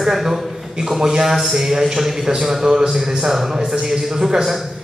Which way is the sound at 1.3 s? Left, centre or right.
Centre.